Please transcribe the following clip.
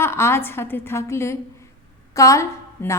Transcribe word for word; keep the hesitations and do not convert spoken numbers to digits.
আজ হাতে থাকলে কাল না।